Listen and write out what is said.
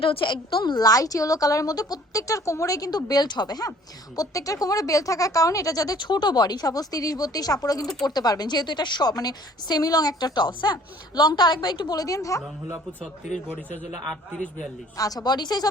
এটা হচ্ছে একদম লাইট ইয়েলো কালারের মধ্যে, প্রত্যেকটার কোমরে কিন্তু বেল্ট হবে। হ্যাঁ, প্রত্যেকটার কোমরে বেল্ট থাকার কারণে এটা যাদের ছোট বডি, সাপোজ 30-32 আপুরা কিন্তু পড়তে পারবেন, যেহেতু এটা সব মানে সেমি লং একটা টপস। হ্যাঁ, লংটা আরেকবার একটু বলে দিন ভাই। লং হলো আপু 36, বডি সাইজ হলো 38-42। আচ্ছা, বডি সাইজ।